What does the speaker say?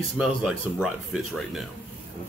He smells like some rotten fish right now.